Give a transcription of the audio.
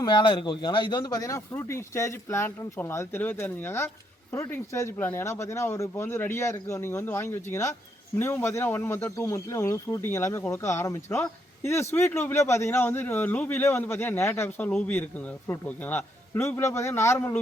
மேலே இருக்குது, ஓகேங்களா? இது வந்து பார்த்தீங்கன்னா ஃப்ரூட்டிங் ஸ்டேஜ் பிளான்ட்னு சொல்லலாம். அது தெளிவாக தெரிஞ்சுக்கோங்க. Fruiting stage plant ஏன்னா பார்த்தீங்கன்னா ஒரு இப்போ வந்து ரெடியாக இருக்குது. நீங்கள் வந்து வாங்கி வச்சிங்கன்னா மினிமம் பார்த்தீங்கன்னா 1 மந்த்தோ 2 மந்த்லேயே உங்களுக்கு ஃப்ரூட்டிங் எல்லாமே கொடுக்க ஆரம்பிச்சிடும். இது ஸ்வீட் லூபிலே பார்த்தீங்கன்னா வந்து லூபிலே வந்து பார்த்தீங்கன்னா நிறைய டைப்ஸ் ஆஃப் லூபி இருக்குங்க ஃப்ரூட், ஓகேங்களா? லூபியில் பார்த்தீங்கன்னா நார்மல்.